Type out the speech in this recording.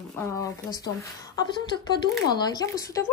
Пластом. А потом так подумала, я бы с удовольствием.